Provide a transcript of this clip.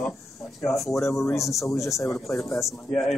for whatever reason. So we were just able to play the passing lane.